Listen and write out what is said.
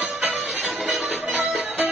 (no speech)